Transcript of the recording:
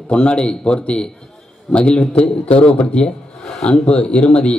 பொன்னாடை போர்த்தி மகிழ்வித்து கௌரவப்படுத்திய அன்பு இருமதி.